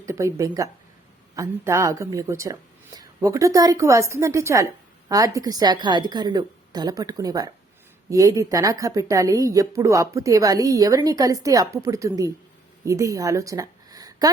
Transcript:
పై బెంగ. అంతా అగమ్యగోచరం. 1వ తారీఖు వస్తుందంటే చాలు ఆర్థిక శాఖ అధికారులు తలపట్టుకునేవారు. ఏది తనఖా పెట్టాలి, ఎప్పుడు అప్పు తేవాలి, ఎవరిని కలిస్తే అప్పు పుడుతుంది, ఇదే ఆలోచన.